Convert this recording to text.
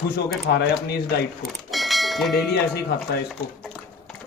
खुश होके खा रहा है अपनी इस डाइट को। ये डेली ऐसे ही खाता है इसको।